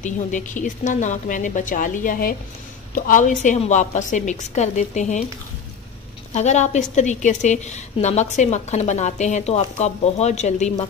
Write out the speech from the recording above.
हूँ। देखिए इतना नमक मैंने बचा लिया है। तो अब इसे हम वापस से मिक्स कर देते हैं। अगर आप इस तरीके से नमक से मक्खन बनाते हैं तो आपका बहुत जल्दी मक्खन।